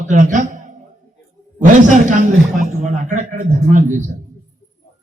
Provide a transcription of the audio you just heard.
YSR Congress party వాళ్ళు అక్కడక్కడ ధర్నాలు చేశారు.